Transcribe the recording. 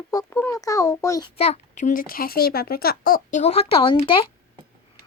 폭풍우가 오고 있어. 좀 더 자세히 봐볼까? 어, 이거 확 언제?